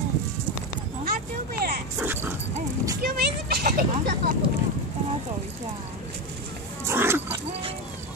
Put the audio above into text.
啊，丢背来，哎，丢背是背。带他走一下。